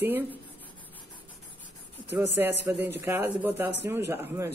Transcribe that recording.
Trouxesse para dentro de casa e botasse em um jarro, né?